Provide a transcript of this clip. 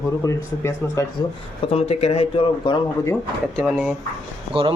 সৰু কৰি লৈছোঁ, পিঁয়াজ মাছ কাটিছোঁ। প্ৰথমতে কেৰাহীটো অলপ গৰম হ'ব দিওঁ, ইয়াতে মানে গৰম।